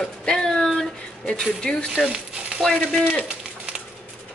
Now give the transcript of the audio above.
Down, it's reduced quite a bit.